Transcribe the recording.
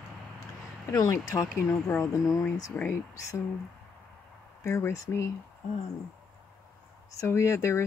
I don't like talking over all the noise, right? So bear with me. So yeah, there